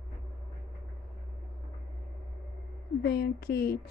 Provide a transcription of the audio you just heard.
Venho aqui,